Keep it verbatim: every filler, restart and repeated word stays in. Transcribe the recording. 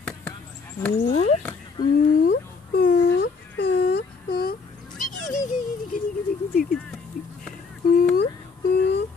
Ooh, ooh, ooh, ooh, ooh. Ooh, ooh.